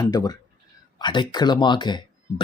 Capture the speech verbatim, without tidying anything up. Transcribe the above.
ஆண்டவர் அடைக்கலமாக.